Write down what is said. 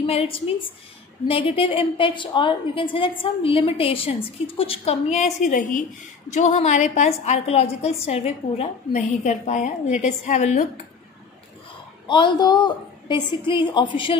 Demerits means negative impacts और you can say that some limitations, कि कुछ कमियां ऐसी रही जो हमारे पास आर्कियोलॉजिकल सर्वे पूरा नहीं कर पाया। Let us have a look. Although basically official